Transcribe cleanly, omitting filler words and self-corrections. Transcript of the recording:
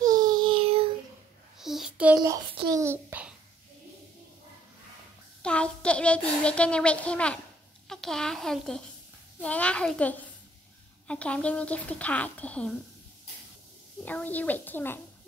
He's still asleep. Guys, get ready. We're gonna wake him up. Okay, I'll hold this. Yeah, I'll hold this. Okay, I'm gonna give the card to him. No, you wake him up.